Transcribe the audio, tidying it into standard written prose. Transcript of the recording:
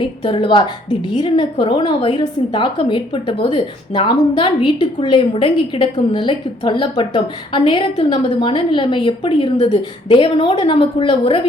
தருளுவார். திடீரென கொரோனா வைரஸின் தாக்கம் ஏற்பட்ட போது நாமும் தான் வீட்டுக்குள்ளே முடங்கி கிடக்கும் நிலைக்கு தள்ளப்பட்டோம். அந்நேரத்தில் நமது மனநிலைமை எப்படி இருந்தது? தேவனோடு நமக்குள்ள உறவு.